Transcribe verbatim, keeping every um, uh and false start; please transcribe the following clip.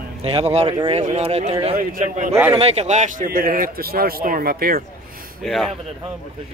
They have a lot of grands and all that there. We were gonna make it last year, but it hit the snowstorm up here. Yeah.